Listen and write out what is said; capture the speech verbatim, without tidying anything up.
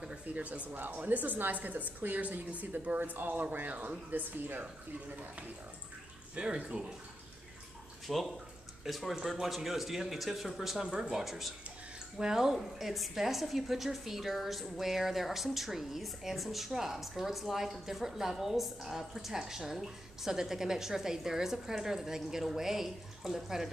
Feeders as well. And this is nice because it's clear, so you can see the birds all around this feeder, feeding in that feeder. Very cool. Well, as far as bird watching goes, do you have any tips for first-time bird watchers? Well, it's best if you put your feeders where there are some trees and some shrubs. Birds like different levels of protection so that they can make sure if they, there is a predator that they can get away from the predator.